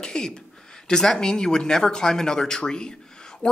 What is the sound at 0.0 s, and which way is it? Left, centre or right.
Speech, centre.